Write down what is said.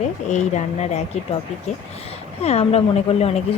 এই রান্নার একই টপিকে। হ্যাঁ, আমরা মনে করলে অনেক কিছু।